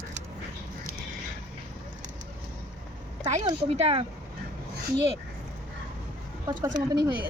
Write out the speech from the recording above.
তাই ওলকপিটা ইয়ে কচকচে মতনই হয়ে গেছে।